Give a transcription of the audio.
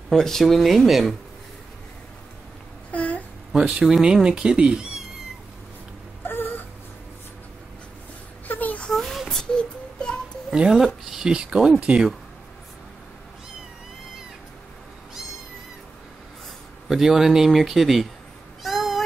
What should we name him? Huh? What should we name the kitty? Have I home kitty, Daddy? Yeah, look, she's going to you. What do you want to name your kitty? I